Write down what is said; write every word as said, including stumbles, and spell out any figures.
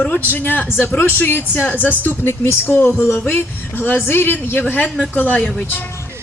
Нагородження запрошується заступник міського голови Глазирін Євген Миколайович.